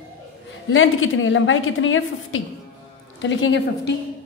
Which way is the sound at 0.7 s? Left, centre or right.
Left.